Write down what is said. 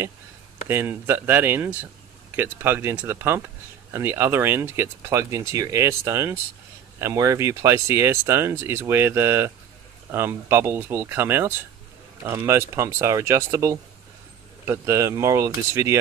Then that end gets plugged into the pump, and the other end gets plugged into your airstones, and wherever you place the airstones is where the bubbles will come out. Most pumps are adjustable, but the moral of this video